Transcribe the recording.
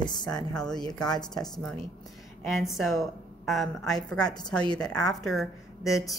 His Son. Hallelujah. God's testimony. And so I forgot to tell you that after the